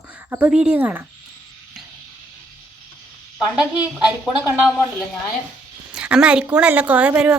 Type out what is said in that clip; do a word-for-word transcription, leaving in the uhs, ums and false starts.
അപ്പോൾ വീഡിയോ കാണാം. പണ്ടൊക്കെ ഈ അരിക്കൂണൊക്കെ ഉണ്ടാകുമ്പോൾ ഉണ്ടല്ലോ ഞാൻ അമ്മ അരിക്കൂണല്ല, കുറേ പേര്.